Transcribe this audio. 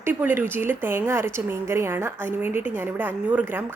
അടിപൊളി രുചിയിൽ തേങ്ങ അരച്ച മീൻകറിയാണ്. അതിന് വേണ്ടിയിട്ട് ഞാനിവിടെ 500 ഗ്രാം